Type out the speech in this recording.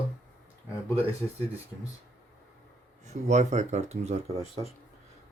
Bu da SSD diskimiz. Şu Wi-Fi kartımız arkadaşlar.